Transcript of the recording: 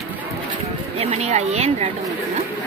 ఏమనిగా ఏం అడ్డం?